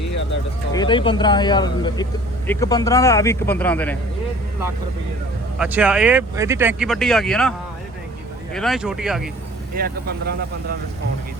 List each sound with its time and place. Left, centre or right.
0.7 s speech: centre
5.5 s speech: centre
8.5 s speech: centre
9.7 s speech: right